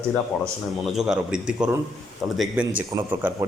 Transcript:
পড়াশোনায় মনোযোগ আরও বৃদ্ধি করুন, তাহলে দেখবেন যে কোনো প্রকার।